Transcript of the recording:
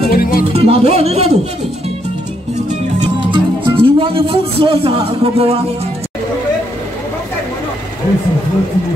Làdó onídòdò. Ìwọ ni fún sọ́jà gbogbo wa.